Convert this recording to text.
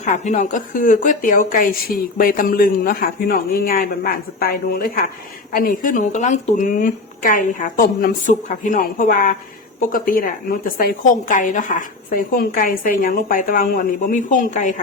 ค่ะพี่น้องก็คือก๋วยเตี๋ยวไก่ฉีกใบตำลึงเนาะค่ะพี่น้องง่ายๆบ้านๆสไตล์หนูเลยค่ะ อันนี้คือหนูกำลังตุนไก่ค่ะต้มน้ำซุปค่ะพี่น้องเพราะว่าปกติน่ะหนูจะใส่โครงไก่เนาะค่ะใส่โครงไก่ใส่หยังลงไปแต่ว่างวดนี้บ่มีโครงไก่ค่ะ